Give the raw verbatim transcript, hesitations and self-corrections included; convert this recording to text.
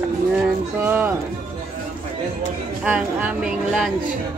Yan po ang aming lunch.